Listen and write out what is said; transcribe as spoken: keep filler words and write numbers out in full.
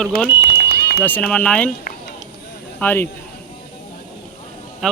Goal, jersey number nine Arif.